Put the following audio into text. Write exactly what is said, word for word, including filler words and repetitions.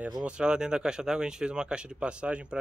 É, vou mostrar lá dentro da caixa d'água, a gente fez uma caixa de passagem para